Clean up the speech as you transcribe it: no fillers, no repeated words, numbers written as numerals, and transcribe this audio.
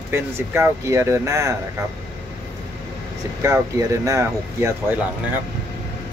เป็น 19 เกียร์เดินหน้านะครับ 19 เกียร์เดินหน้า 6 เกียร์ถอยหลังนะครับ